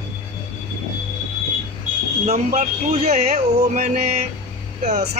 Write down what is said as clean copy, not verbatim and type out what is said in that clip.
Number 2 जो है वो मैंने।